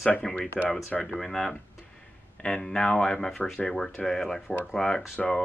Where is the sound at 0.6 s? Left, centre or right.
Centre.